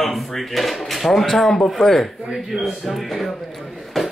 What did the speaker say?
I'm freaking. Hometown Buffet.